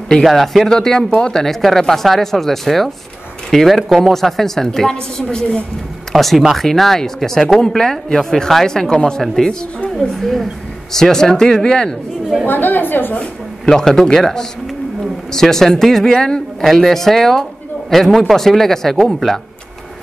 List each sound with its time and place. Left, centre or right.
0.2 s speech: centre
6.1 s speech: centre
12.4 s a woman's voice: left
13.7 s a man's voice: centre